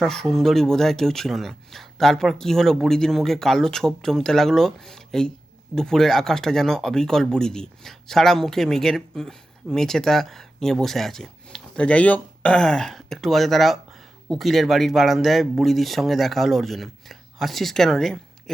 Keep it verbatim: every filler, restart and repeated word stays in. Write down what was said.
সুন্দরী বোধহয় কেউ ছিল না। তারপর কি হলো? বুড়িদির মুখে কালো ছোপ জমতে লাগলো। এই দুপুরের আকাশটা যেন অবিকল বুড়িদি, সারা মুখে মেঘের মেছেতা নিয়ে বসে আছে। তো যাই হোক, একটু বাদে তারা উকিলের বাড়ির বারান্দায় বুড়িদির সঙ্গে দেখা হলো অর্জুনের। হাসছিস কেন রে?